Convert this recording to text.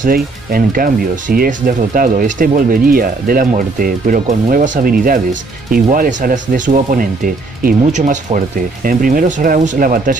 En cambio, si es derrotado, este volvería de la muerte, pero con nuevas habilidades, iguales a las de su oponente, y mucho más fuerte. En primeros rounds, la batalla